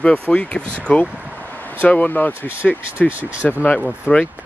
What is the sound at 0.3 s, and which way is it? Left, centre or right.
Speech, centre.